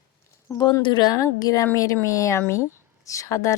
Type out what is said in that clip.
বন্ধুরা, গ্রামের মেয়ে আমি, সাদা।